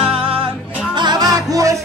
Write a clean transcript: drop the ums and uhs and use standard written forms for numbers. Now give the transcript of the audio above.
Abajo.